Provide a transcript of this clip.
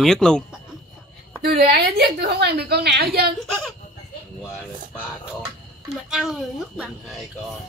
Nhất luôn. Tôi được ăn ít nhất, tôi không ăn được con nào hết trơn. Qua được 3 con. Mình ăn nhiều nhất mà. 2 con.